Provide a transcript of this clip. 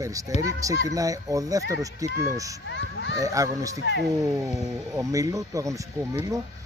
Περιστέρι. Ξεκινάει ο δεύτερος κύκλος του αγωνιστικού ομίλου.